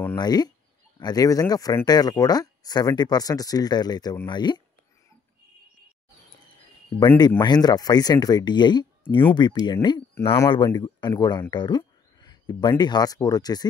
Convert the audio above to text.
ఉన్నాయి. అదేవిధంగా ఫ్రంట్ టైర్లు కూడా 70% సీల్ టైర్లు అయితే ఉన్నాయి. బండి మహీంద్రా 575 DI new BP అండి, నామాల బండి అని కూడా అంటారు. ఈ బండి హార్స్ పవర్ వచ్చేసి